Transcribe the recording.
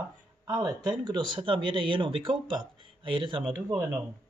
Ale ten, kdo se tam jede jenom vykoupat a jede tam na dovolenou,